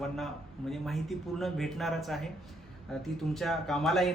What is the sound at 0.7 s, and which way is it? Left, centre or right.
Speech, centre.